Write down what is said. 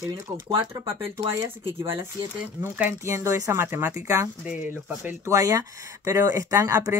Te viene con 4 papel toallas, que equivale a 7. Nunca entiendo esa matemática de los papel toalla, pero están a precio.